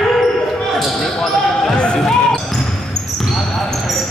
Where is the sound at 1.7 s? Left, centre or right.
Centre.